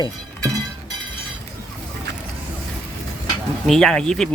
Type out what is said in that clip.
มีอย่างละ20